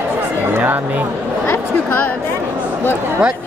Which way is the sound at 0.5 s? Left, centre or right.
Right.